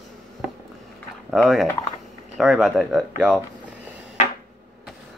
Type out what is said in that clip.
Okay. Sorry about that, y'all.